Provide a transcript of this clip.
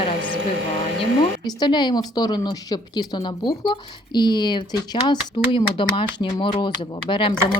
Раз збиваємо, відставляємо в сторону, щоб тісто набухло, і в цей час готуємо домашнє морозиво. Беремо.